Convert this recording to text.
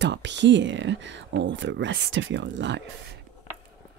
Stop here all the rest of your life.